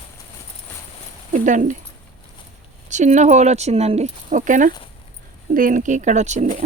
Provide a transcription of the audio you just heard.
ఇదండి, చిన్న హోల్ వచ్చిందండి. ఓకేనా? దీనికి ఇక్కడ వచ్చింది.